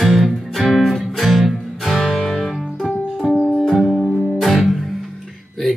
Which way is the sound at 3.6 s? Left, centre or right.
Centre.